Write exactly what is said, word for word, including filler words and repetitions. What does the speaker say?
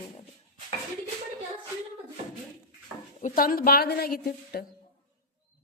ತಂದು ಭಾಳ ದಿನ ಆಗಿತ್ತು ಇಟ್ಟು.